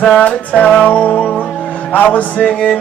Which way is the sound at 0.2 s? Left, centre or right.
Left.